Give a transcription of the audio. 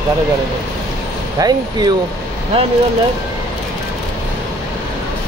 जाने जाने दो। Thank you. Ma'am, your left.